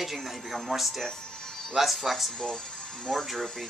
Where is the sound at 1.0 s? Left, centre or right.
Left.